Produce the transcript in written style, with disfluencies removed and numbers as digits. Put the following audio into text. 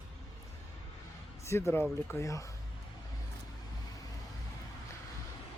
З гідравлікою.